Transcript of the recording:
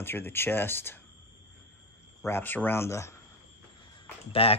Through the chest, wraps around the back.